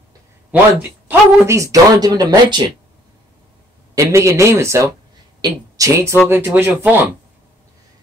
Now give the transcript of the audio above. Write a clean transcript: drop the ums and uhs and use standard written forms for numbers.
Probably one of these go in a different dimension and make a name itself and change to look like the original form.